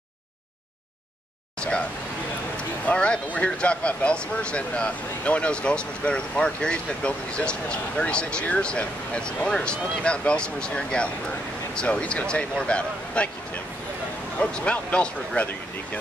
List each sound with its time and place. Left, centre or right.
1.6 s speech: centre
14.4 s speech: left